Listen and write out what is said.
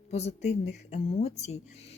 Позитивних емоцій.